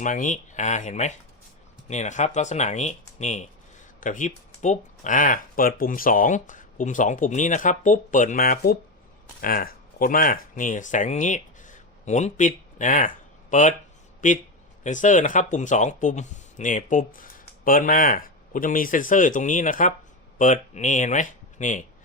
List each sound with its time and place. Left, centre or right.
0.0 s speech: left